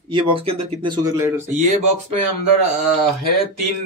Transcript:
ये बॉक्स के अंदर कितने शुगर ग्लाइडर्स हैं? ये बॉक्स में अंदर है 3।